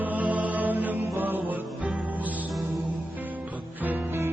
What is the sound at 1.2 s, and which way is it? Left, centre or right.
Music, right.